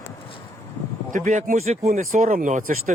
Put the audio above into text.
Тобі як мужику не соромно, це ж ти.